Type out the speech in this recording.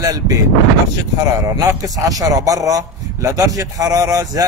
البيت من درجة حرارة ناقص 10 برا لدرجة حرارة.